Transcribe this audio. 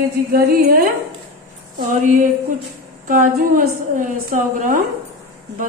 जी गरी है और ये कुछ काजू है 100 ग्राम।